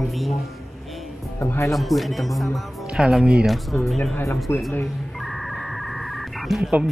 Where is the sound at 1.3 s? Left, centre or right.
Left.